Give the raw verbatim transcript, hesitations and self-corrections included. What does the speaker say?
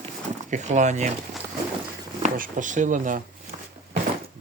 Кехлані. Також посилена.